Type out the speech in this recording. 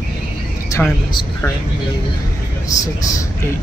The time is currently 6:18.